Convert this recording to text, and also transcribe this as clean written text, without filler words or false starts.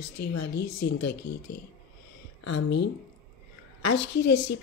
वाली ज़िंदगी दे, आमीन। आज की रेसिपी।